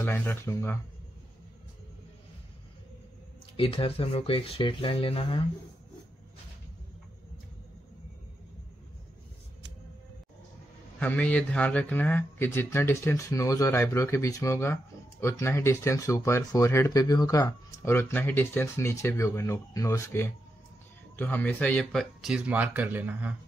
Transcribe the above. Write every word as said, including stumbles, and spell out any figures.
Line रख लूँगा। इधर से हम लोग को एक स्ट्रेट लाइन लेना है। हमें ये ध्यान रखना है कि जितना डिस्टेंस नोज़ और आईब्रो के बीच में होगा उतना ही डिस्टेंस ऊपर फोरहेड पे भी होगा और उतना ही डिस्टेंस नीचे भी होगा नो, नोज़ के। तो हमेशा ये चीज़ मार्क कर लेना है।